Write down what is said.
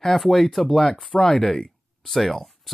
Halfway to Black Friday sale.